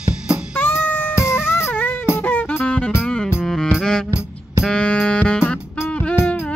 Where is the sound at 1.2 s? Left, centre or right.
Centre.